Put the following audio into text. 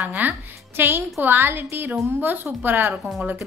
Chain quality ரொம்ப சூப்பராக இருக்கும் உங்களுக்கு.